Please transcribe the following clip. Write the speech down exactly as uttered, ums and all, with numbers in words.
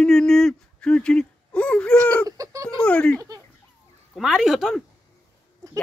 कुमारी। कुमारी हो तुम?